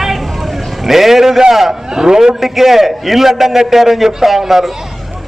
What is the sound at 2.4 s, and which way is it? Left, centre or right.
A man's voice, centre.